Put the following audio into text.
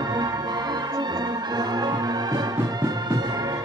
(no speech)